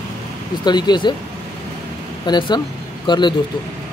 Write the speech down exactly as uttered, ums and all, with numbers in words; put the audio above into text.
इस तरीके से कनेक्शन कर ले दोस्तों।